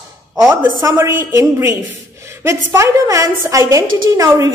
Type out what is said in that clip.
Or the summary in brief. With Spider-Man's identity now revealed,